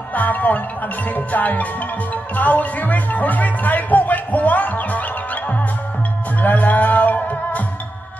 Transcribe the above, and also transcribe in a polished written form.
ตาก่อนตัดสินใจ เอาชีวิตขุนวิชัยผู้เป็นผัว และแล้ว